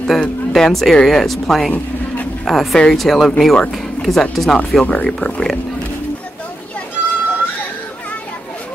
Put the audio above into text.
The dance area is playing Fairytale of New York, because that does not feel very appropriate.